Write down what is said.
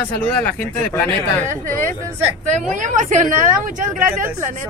Saluda a la gente de Planeta. Estoy muy emocionada, muchas gracias, Planeta.